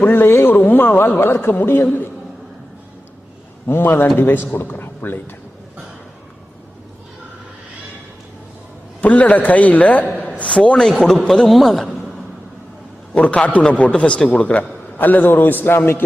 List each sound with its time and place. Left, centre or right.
0.0 s speech: left
3.7 s a man's voice: left
9.0 s a man's voice: left; by 11.9 s centre
13.1 s a man's voice: left